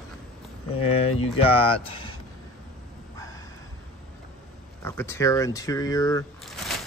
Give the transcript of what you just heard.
And you got Alcantara interior.